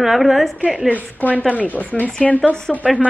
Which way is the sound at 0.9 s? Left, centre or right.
Left.